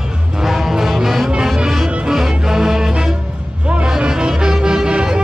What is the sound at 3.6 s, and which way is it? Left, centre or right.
Music, right.